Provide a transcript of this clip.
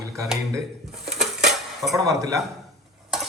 കറിയുണ്ട്. പപ്പടം വറുത്തില്ല.